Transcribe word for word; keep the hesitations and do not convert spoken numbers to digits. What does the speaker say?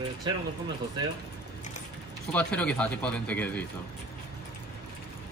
체력 높으면 더 세요? 추가 체력이 사십 퍼센트 계속 있어.